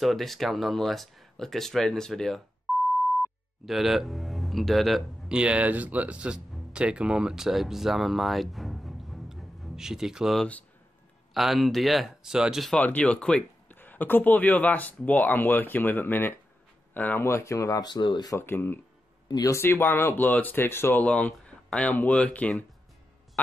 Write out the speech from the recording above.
Discount nonetheless. Let's get straight in this video. Da-da, da-da. Yeah, let's just take a moment to examine my shitty clothes. And yeah, so I just thought I'd give you a quick... A couple of you have asked what I'm working with at the minute, and I'm working with absolutely fucking... You'll see why my uploads take so long. I am working.